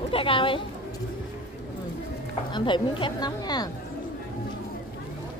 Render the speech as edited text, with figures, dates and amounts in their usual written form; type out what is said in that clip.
Uống cacao đi. Ừ. Ăn thử miếng khép nóng nha.